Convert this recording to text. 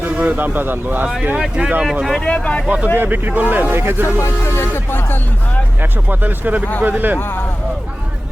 খেজুর গুড়ের দামটা জানবো আজকে কি দাম হলো, কত দিয়ে বিক্রি করলেন এই খেজুর? 145 করে বিক্রি করে দিলেন।